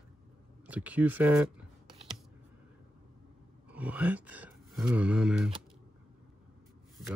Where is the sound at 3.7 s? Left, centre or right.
Centre.